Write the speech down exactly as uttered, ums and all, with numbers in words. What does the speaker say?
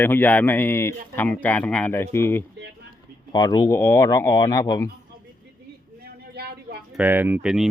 คุณยายไม่ทำการทำงานอะไรคือ พอรู้ก็อ๋อร้องอ๋อนะครับผม แฟนเป็น